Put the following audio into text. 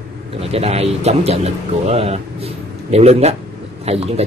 Tức là cái đai chống trợ lực của đeo lưng đó. Thay vì chúng ta.